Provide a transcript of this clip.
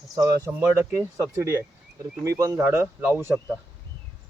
100% subsidy आहे, तर तुम्ही पण झाडं लावू शकता.